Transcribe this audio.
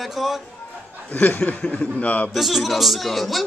That card? Nah, Big This is what I'm saying. When